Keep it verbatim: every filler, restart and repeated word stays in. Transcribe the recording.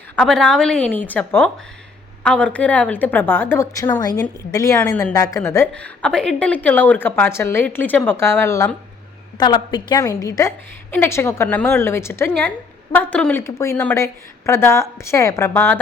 അപ്പോൾ രാവിലെ എണീച്ചപ്പോൾ അവർക്ക് രാവിലത്തെ പ്രഭാത ഭക്ഷണമായി ഞാൻ ഇഡ്ഡലിയാണ് ഇന്ന് ഉണ്ടാക്കുന്നത്. അപ്പോൾ ഇഡ്ഡലിക്കുള്ള ഒരു കപ്പാച്ചലിൽ ഇഡ്ഡലി ചെമ്പൊക്കെ വെള്ളം തിളപ്പിക്കാൻ വേണ്ടിയിട്ട് ഇൻഡക്ഷൻ കുക്കറിന്റെ മുകളിൽ വെച്ചിട്ട് ഞാൻ ബാത്റൂമിലേക്ക് പോയി നമ്മുടെ പ്രധാ ഷേ പ്രഭാത.